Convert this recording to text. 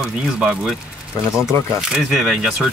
Novinhos os bagulho. Então nós vamos trocar. Vocês verem, velho, a gente já sorteou.